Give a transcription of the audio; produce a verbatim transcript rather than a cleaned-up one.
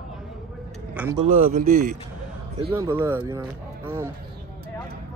Nothing but love, indeed. It's nothing but love, you know. Um.